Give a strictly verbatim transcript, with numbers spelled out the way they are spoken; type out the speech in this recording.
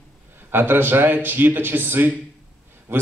Отражает чьи-то часы.